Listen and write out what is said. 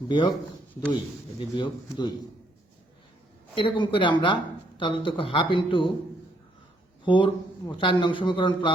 বিয়োগ 2, এই যে বিয়োগ 2। এরকম করে আমরা তাহলে দেখো, half into four, 4 নং সমীকরণ প্লাস।